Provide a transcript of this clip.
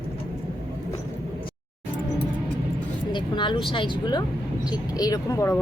দেখুন আলুর সাইজগুলো ঠিক এইরকম বড়।